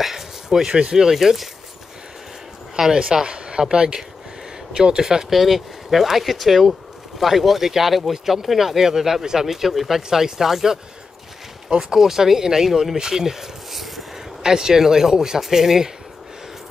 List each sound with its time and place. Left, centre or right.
0.1 s a sound: centre
0.7 s speech: right
1.1 s speech: centre
2.9 s speech: right
3.3 s a sound: right
3.7 s speech: right
5.3 s speech: centre
11.9 s speech: centre